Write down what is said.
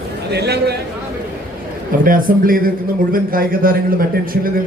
അവിടെ അസംബിൾ ചെയ്ത് നിൽക്കുന്ന മുഴുവൻ കായിക താരങ്ങളും അറ്റൻഷനിൽ.